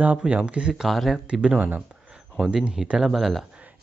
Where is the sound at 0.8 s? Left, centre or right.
Centre.